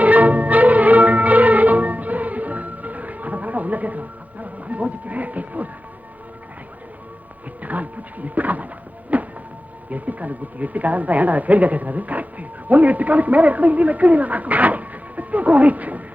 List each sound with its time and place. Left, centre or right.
0.0 s music: right
7.6 s a sound: right
9.9 s speech: right